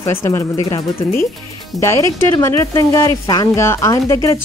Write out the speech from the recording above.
1st మన ముందుకు రాబోతుంది. డైరెక్టర్ మణిరత్నం గారి ఫ్యాన్ గా ఆయన దగ్గర.